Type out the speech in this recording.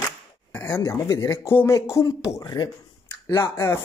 E andiamo a vedere come comporre la